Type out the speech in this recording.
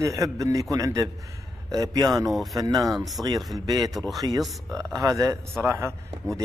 يحب انه يكون عنده بيانو فنان صغير في البيت رخيص، هذا صراحة موديل.